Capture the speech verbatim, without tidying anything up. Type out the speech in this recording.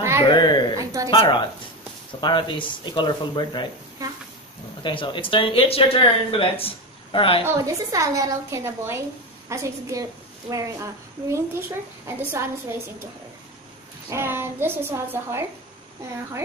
Bird. I thought it's Parrot. So parrot is a colorful bird, right? Yeah. Okay, so it's turn. It's your turn, Bebets. All right. Oh, this is a little kid, a boy. As he's wearing a green t-shirt, and the sun is raising to her. And this is has a heart, and a heart.